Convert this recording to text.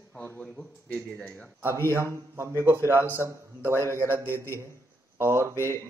और वो उनको दे दिया जाएगा। अभी हम मम्मी को फ़िलहाल सब दवाई वगैरह दे दी है और वे।